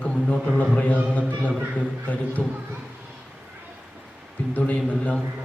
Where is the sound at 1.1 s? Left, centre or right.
Left.